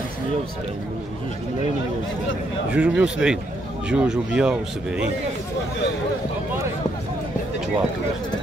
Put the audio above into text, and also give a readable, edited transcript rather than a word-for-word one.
570، 2 ملايين و170. 2 و170، 2 و170. تبارك الله.